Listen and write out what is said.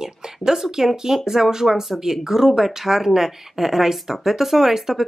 Do sukienki założyłam sobie grube, czarne rajstopy. To są rajstopy,